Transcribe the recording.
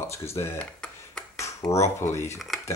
Because they're properly